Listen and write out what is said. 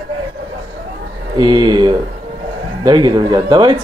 И, дорогие друзья, давайте.